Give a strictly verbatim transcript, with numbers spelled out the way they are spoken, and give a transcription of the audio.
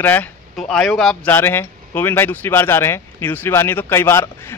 रहा है। तो आयोग आप जा रहे हैं, गोविंद भाई दूसरी बार जा रहे हैं, नहीं दूसरी बार नहीं तो कई बार।